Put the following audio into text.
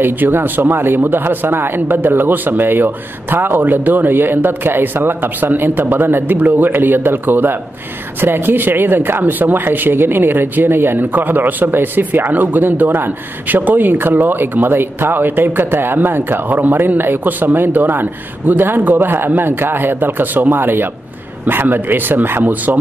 Ay joogaan Soomaaliya muddo hal sana ah in bedel lagu sameeyo, taa oo la doonayo in dadka aysan la qabsan, inta badanna dib loogu celiyo dalkooda. Saraakiisha ciidanka AMISOM waxay sheegeen inay rajeynayaan in kooxda cusub ay si fiican u gudan doonaan shaqooyinka loo igmaday, taa oo ay qayb ka tahay ammaanka, horumarin ay ku samayn doonaan guud ahaan goobaha ammaanka ah ee dalka Soomaaliya. Maxamed Ciise Maxamuud.